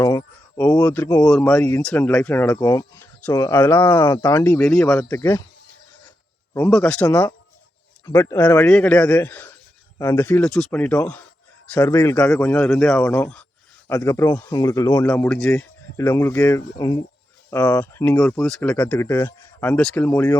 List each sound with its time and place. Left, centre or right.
0.0 s speech: centre
4.9 s speech: centre
6.5 s speech: centre